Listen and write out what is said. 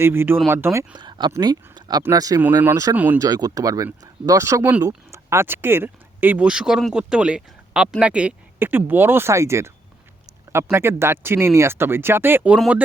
এই ভিডিওর মাধ্যমে আপনি আপনার সেই মনের মানুষের মন জয় করতে পারবেন। দর্শক বন্ধু, আজকের এই বশীকরণ করতে হলে আপনাকে একটি বড় সাইজের আপনাকে দারচিনি নিয়ে আসতে হবে, যাতে ওর মধ্যে।